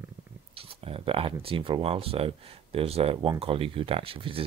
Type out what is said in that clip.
that I hadn't seen for a while. So there's one colleague who'd actually visited.